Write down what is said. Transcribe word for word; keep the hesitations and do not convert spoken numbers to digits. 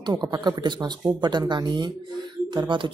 ఒక పక్క పెట్టేసుకున్నాను. స్కోప్ బటన్ కానీ తర్వాత.